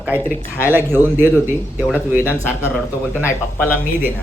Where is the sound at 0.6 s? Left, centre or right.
Centre.